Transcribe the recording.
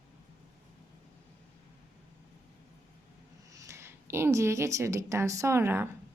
İnciyi geçirdikten sonra.